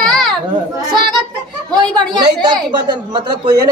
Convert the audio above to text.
स्वागत होई बढ़िया से। नहीं तब की बात मतलब कोई है।